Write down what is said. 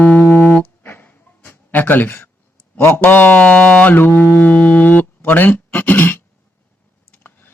এক আলিফ। ওয়াকালু পড়েন।